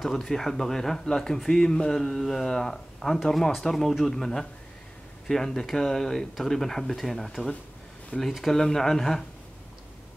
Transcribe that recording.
أعتقد في حبة غيرها، لكن في ال Hunter Master موجود منها، في عندك تقريبا حبتين أعتقد اللي هي تكلمنا عنها.